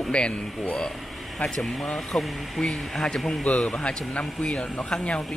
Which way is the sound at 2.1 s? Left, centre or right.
Centre.